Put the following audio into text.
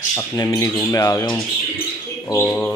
अपने mini zoo में आ गया हूँ और।